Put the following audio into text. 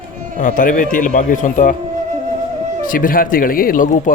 ತರಬೇತಿಯಲ್ಲಿ ಭಾಗವಹಿಸುವಂಥ ಶಿಬಿರಾರ್ಥಿಗಳಿಗೆ ಲಘು.